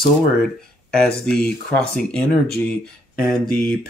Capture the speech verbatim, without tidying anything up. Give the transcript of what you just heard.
Sword as the crossing energy and the